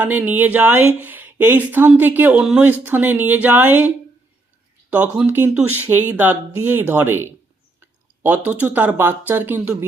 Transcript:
নিয়ে যায়, এই স্থান থেকে অন্য স্থানে নিয়ে যায়, তখন কিন্তু সেই দাঁত দিয়েই ধরে। অথচ তার বাচ্চার কিন্তু।